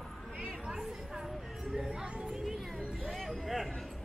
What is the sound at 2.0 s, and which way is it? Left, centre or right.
Music, centre.